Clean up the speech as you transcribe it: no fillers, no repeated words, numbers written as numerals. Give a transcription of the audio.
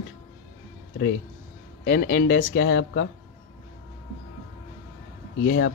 ray। N N dash क्या है आपका, ये है।